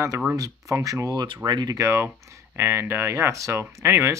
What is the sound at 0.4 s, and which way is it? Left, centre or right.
Speech, right.